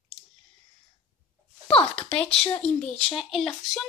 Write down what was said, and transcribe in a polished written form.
Porkpatch invece è la fusione.